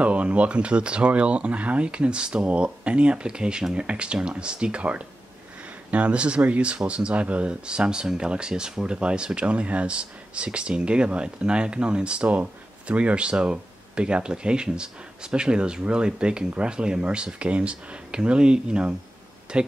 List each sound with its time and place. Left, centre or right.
0.0 s speech: right